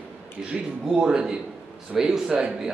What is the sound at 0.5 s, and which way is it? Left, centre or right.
Speech, centre.